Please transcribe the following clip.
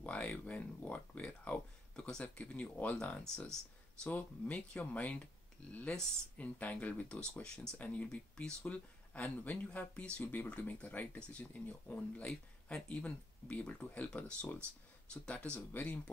Why, when, what, where, how, because I've given you all the answers. So make your mind less entangled with those questions and you'll be peaceful. And when you have peace, you'll be able to make the right decision in your own life and even be able to help other souls. So that is a very important.